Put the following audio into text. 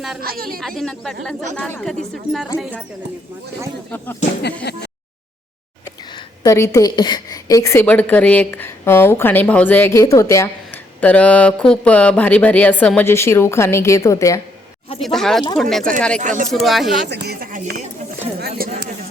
नाही. आदिनाथ पाटलांचा नाद कधी सुटणार नाही. तर इथे एक से बडकर एक उखाणे भावजया घेत होत्या. तर खूप भारी भारी असं मजेशीर उखाणे घेत होत्या. इथं हळद फोडण्याचा कार्यक्रम सुरू आहे.